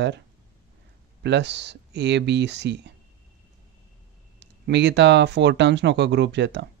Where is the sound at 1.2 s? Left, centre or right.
Right.